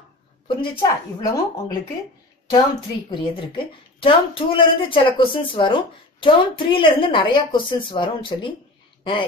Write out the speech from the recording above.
புரிஞ்சிச்சா? இவ்வளவும் உங்களுக்கு டேர்ம் 3க்குரியது இருக்கு. டேர்ம் 2ல இருந்து சில கொஸ்டின்ஸ் வரும், டேர்ம் 3ல இருந்து நிறைய கொஸ்டின்ஸ் வரும்னு சொல்லி.